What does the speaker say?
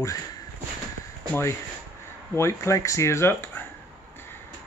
My white plexi is up.